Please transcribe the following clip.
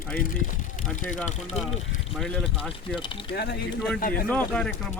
అయింది. అంతేకాకుండా మహిళలకు ఆస్తి హక్కు, ఇటువంటి ఎన్నో కార్యక్రమాలు.